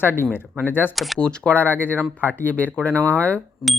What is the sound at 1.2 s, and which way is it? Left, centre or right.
Speech, centre.